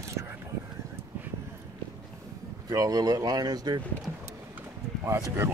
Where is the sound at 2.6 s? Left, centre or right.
Right.